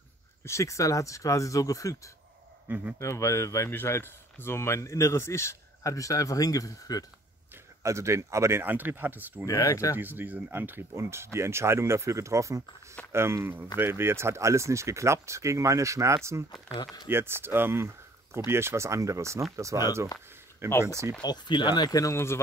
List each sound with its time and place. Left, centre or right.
0.5 s speech: left
2.7 s speech: right
3.0 s speech: left
7.8 s speech: right
8.7 s speech: right
9.5 s speech: left
9.9 s speech: right
11.0 s speech: right
16.7 s speech: left
17.1 s speech: right
21.2 s speech: left